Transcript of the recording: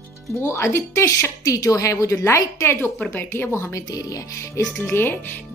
वो आदित्य शक्ति जो है, वो जो लाइट है जो ऊपर बैठी है, वो हमें दे रही है। इसलिए।